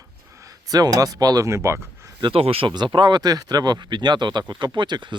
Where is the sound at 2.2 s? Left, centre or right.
Right.